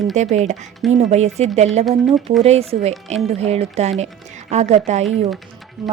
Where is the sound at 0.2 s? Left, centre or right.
Right.